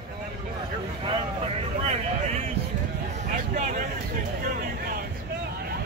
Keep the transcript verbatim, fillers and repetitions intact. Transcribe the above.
I'm ready. He's, I've got everything Jimmy wants.